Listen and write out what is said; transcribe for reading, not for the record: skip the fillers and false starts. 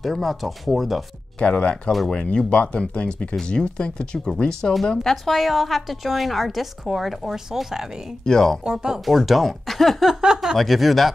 They're about to whore the f out of that colorway, and you bought them things because you think that you could resell them? That's why you all have to join our Discord or SoleSavy. Yo. Or both. Or don't. Like, if you're that